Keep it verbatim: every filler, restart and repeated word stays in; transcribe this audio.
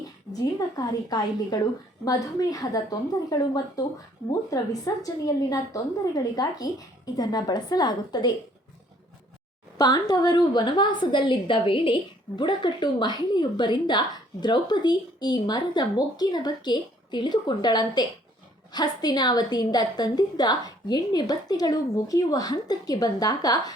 ಜೀರ್ಣಕಾರಿ ಕಾಯಿಲೆಗಳು, ಮಧುಮೇಹದ ತೊಂದರೆಗಳು ಮತ್ತು ಮೂತ್ರ ವಿಸರ್ಜನೆಯಲ್ಲಿನ ತೊಂದರೆಗಳಿಗಾಗಿ ಇದನ್ನು ಬಳಸಲಾಗುತ್ತದೆ. ಪಾಂಡವರು ವನವಾಸದಲ್ಲಿದ್ದ ವೇಳೆ ಬುಡಕಟ್ಟು ಮಹಿಳೆಯೊಬ್ಬರಿಂದ ದ್ರೌಪದಿ ಈ ಮರದ ಮೊಗ್ಗಿನ ಬಗ್ಗೆ ತಿಳಿದುಕೊಂಡಳಂತೆ. ಹಸ್ತಿನಾವತಿಯಿಂದ ತಂದಿದ್ದ ಎಣ್ಣೆ ಬತ್ತಿಗಳು ಮುಗಿಯುವ ಹಂತಕ್ಕೆ ಬಂದಾಗ.